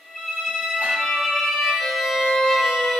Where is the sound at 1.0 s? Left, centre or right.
Centre.